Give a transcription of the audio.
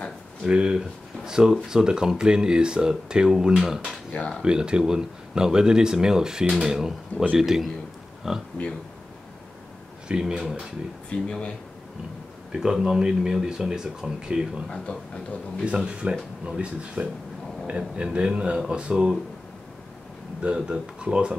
So the complaint is a tail wound. Yeah. With a tail wound. Now, whether this is male or female, what do you think? Male. Huh? Male. Female, actually. Female, eh? Because normally the male, this one is a concave one. I thought this one flat. No, this is flat. Oh. And then also the claws are